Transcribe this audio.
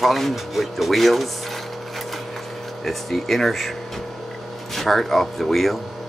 Problem with the wheels is the inner part of the wheel.